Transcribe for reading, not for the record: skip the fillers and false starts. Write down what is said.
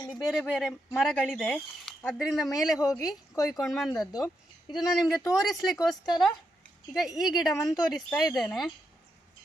ಇಲ್ಲಿ ಬೇರೆ ಬೇರೆ ಮರಗಳಿದೆ, ಅದರಿಂದ ಮೇಲೆ ಹೋಗಿ ಕೊಯ್ಕೊಂಡು ಬಂದದ್ದು. ಇದು ನಾನು ನಿಮಗೆ ತೋರಿಸ್ಲಿಕ್ಕೋಸ್ಕರ ಈಗ ಈ ಗಿಡವನ್ನು ತೋರಿಸ್ತಾ ಇದ್ದೇನೆ.